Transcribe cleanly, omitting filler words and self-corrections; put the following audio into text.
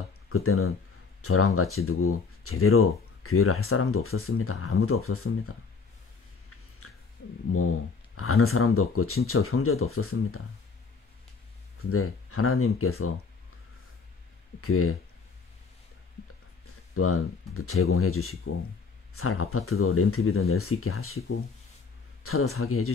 그때는 저랑 같이 누구 제대로 교회를 할 사람도 없었습니다. 아무도 없었습니다. 뭐 아는 사람도 없고 친척 형제도 없었습니다. 근데 하나님께서 교회 또한 제공해 주시고 살 아파트도 렌트비도 낼 수 있게 하시고 차도 사게.